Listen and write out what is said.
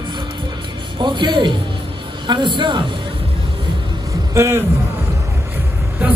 Okay, alles klar. Das